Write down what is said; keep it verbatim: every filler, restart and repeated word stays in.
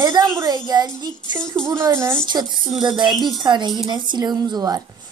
Neden buraya geldik? Çünkü buranın çatısında da bir tane yine silahımız var.